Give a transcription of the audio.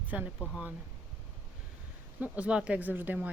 Це непогане. Ну, Злата, як завжди, має.